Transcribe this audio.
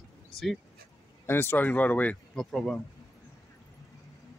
See? And it's driving right away, no problem.